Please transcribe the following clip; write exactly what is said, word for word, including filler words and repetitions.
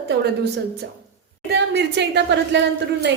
तेवढ्या दिवसांचा. एकदा मिरच्या एकदा परतल्यानंतर नाही.